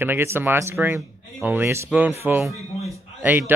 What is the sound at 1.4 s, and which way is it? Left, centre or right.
Speech, right.